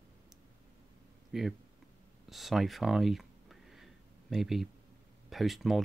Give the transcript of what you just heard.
Your sci-fi, maybe postmodern.